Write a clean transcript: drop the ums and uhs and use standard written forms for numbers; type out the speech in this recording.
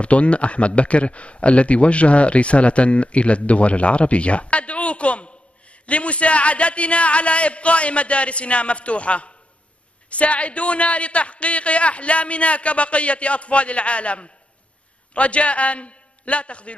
الأردن أحمد بكر الذي وجه رسالة إلى الدول العربية. أدعوكم لمساعدتنا على إبقاء مدارسنا مفتوحة، ساعدونا لتحقيق أحلامنا كبقية أطفال العالم، رجاء لا تخذلونا.